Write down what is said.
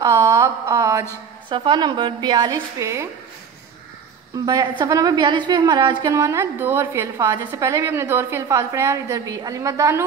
आप आज सफ़ा नंबर 42 पे, सफ़ा नंबर 42 पे हमारा आज का अनुमान है दो हरफी अल्फाज। जैसे पहले भी हमने दो हरफी अल्फाज पढ़े हैं और इधर भी अली।